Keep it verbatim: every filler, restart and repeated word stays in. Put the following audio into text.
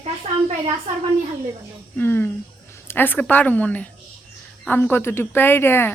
কাঁচা আম পাইরে আচার বানিয়ে হারলে ভালো। হুম, আজকে পারো মনে আম কতটি পাইরে।